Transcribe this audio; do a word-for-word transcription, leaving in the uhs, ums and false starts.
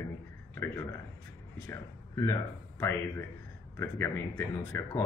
Regionali. Diciamo, il paese praticamente non si accorge.